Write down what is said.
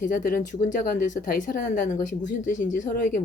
제자들은 죽은 자 가운데서 다시 살아난다는 것이 무슨 뜻인지 서로에게.